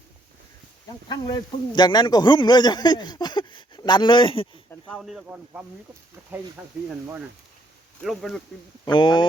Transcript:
ยังพังเลยพึ่ง จากนั้นก็หึมเลยใช่ไหม ดันเลย กันเศร้านี่แล้วก่อนความนี้ก็กระเทงทางสีนั่นบ่น่ะลมไปหลุด โอ้